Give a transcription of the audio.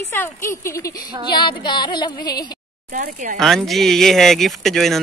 सबकी यादगार लम्हे। हाँ जी, ये है गिफ्ट जो इन्होंने।